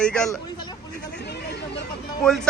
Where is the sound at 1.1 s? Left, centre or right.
Left.